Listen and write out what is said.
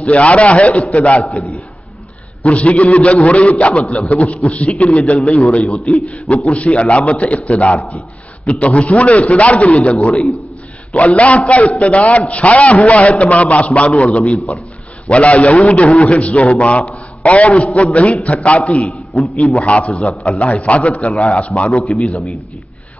इस्तिआरा है इक़्तिदार के लिए। कुर्सी के लिए जंग हो रही है, क्या मतलब है? वो उस कुर्सी के लिए जंग नहीं हो रही होती, वो कुर्सी अलामत है इक़्तिदार की। तो हुसूल इक़्तिदार के लिए जंग हो रही है। तो अल्लाह का इक़्तिदार छाया हुआ है तमाम आसमानों और ज़मीन पर। वला यऊदुहु हिफ्ज़ुहुमा, और उसको नहीं थकाती उनकी मुहाफ़िज़त। अल्लाह हिफाजत कर रहा है आसमानों की भी ज़मीन की।